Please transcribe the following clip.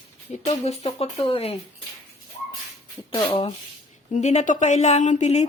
Ito, gusto ko to eh. Ito oh. Hindi na to kailangan pilitin.